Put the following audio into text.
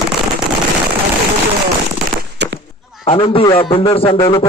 Anandi builders and developer.